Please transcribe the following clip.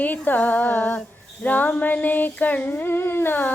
ராமனே கண்ணா.